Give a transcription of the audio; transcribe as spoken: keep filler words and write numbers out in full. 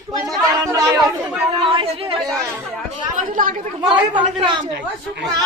তোমাকেই বলে দিলাম।